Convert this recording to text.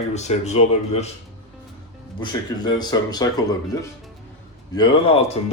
Bir sebze olabilir. Bu şekilde sarımsak olabilir. Yağın altında.